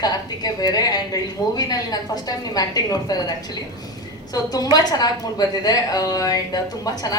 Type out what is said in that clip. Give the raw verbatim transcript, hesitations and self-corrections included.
ಕಾರ್ತಿಕೆ ಬೇರೆ. ಆ್ಯಂಡ್ ಇಲ್ಲಿ ಮೂವಿನಲ್ಲಿ ನಾನು ಫಸ್ಟ್ ಟೈಮ್ ನಿಮ್ಮ ಆ್ಯಕ್ಟಿಂಗ್ ನೋಡ್ತಾ ಇರೋದು ಆ್ಯಕ್ಚುಲಿ. ಸೊ ತುಂಬ ಚೆನ್ನಾಗಿ ಮೂಡಿ ಬಂದಿದೆ ಆ್ಯಂಡ್ ತುಂಬ ಚೆನ್ನಾಗಿ.